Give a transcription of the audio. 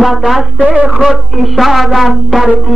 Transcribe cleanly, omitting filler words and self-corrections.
به دست خود اشارت در.